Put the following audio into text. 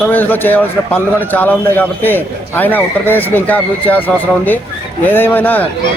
ఉత్తరప్రదేశ్లో చేయవలసిన పనులు కూడా చాలా ఉన్నాయి కాబట్టి ఆయన ఉత్తరప్రదేశ్ని ఇంకా అభివృద్ధి చేయాల్సిన అవసరం ఉంది. ఏదేమైనా.